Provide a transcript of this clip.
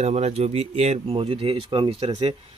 हमारा जो भी एयर मौजूद है इसको हम इस तरह से।